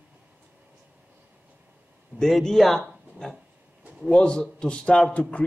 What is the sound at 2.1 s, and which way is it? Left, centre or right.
Speech, centre.